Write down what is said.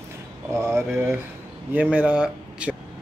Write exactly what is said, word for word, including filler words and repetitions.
और ये मेरा।